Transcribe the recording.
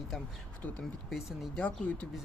Там, хто там підписаний, дякую тобі.